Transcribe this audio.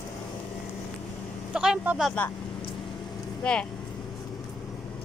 Ito kayong pababa. Be.